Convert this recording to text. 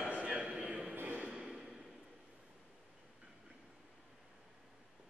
Grazie a Dio.